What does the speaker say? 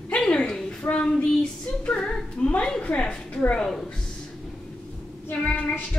Henry from the Super Minecraft Bros.